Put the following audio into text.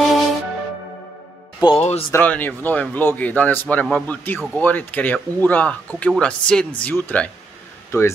Pozdravljeni v novem vlogu. Danes moram malo bolj tiho govoriti, ker je ura, koliko je ura? 7 zjutraj. To je.